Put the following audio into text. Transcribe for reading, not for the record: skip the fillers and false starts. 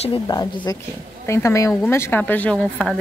Utilidades aqui. Tem também algumas capas de almofada.